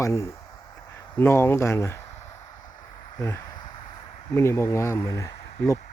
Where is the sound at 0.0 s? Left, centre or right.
Centre.